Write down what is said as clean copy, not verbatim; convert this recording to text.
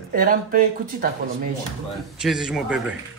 Eram pe cuțit acolo, mi-a ieșit. Ce zici, mă, bebe?